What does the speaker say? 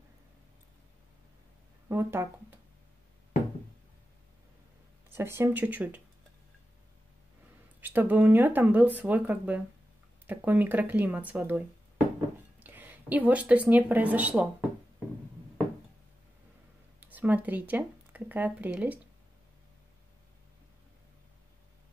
Вот так вот. Совсем чуть-чуть. Чтобы у нее там был свой как бы такой микроклимат с водой. И вот что с ней произошло. Смотрите, какая прелесть.